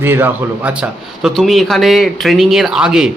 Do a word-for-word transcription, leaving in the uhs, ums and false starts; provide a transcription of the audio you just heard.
দিয়ে দেওয়া হলো। আচ্ছা, তো তুমি এখানে ট্রেনিংয়ের আগে।